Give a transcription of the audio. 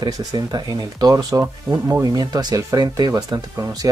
360 en el torso, un movimiento hacia el frente bastante pronunciado.